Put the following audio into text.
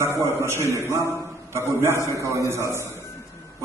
Такое отношение к нам, такой мягкая колонизация.